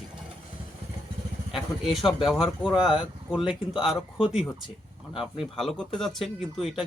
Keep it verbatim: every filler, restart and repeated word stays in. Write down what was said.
এখন এসব ব্যবহার করা করলে কিন্তু আরও ক্ষতি হচ্ছে, মানে আপনি ভালো করতে যাচ্ছেন কিন্তু এটা।